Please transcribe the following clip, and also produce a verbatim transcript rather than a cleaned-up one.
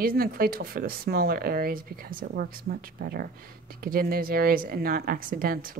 Using the clay tool for the smaller areas because it works much better to get in those areas and not accidentally.